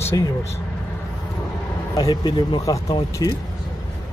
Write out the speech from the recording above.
Senhor. Vai repelir o meu cartão aqui.